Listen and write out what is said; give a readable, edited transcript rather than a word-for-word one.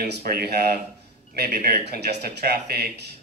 Where you have maybe very congested traffic.